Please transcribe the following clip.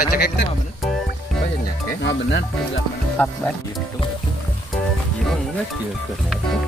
Cekek teh. Banyak ya. Nggak benar, tidak benar. Kabar. Gitu. Ieu mah geus kieu.